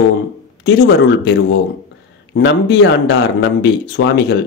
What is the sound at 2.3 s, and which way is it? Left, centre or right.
Speech, left.